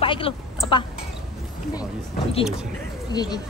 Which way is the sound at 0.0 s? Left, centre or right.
Centre.